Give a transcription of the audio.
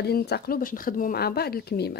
غادي ننتقلوا باش نخدموا مع بعض الكميمات.